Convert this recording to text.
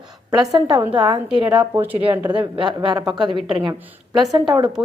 ப்ளசண்ட்டாக வந்து ஆன்டீரியராக போஸ்டீரியர்ன்றதை வேறு பக்கம் அதை விட்டுருங்க. ப்ளசண்ட்டாவோட.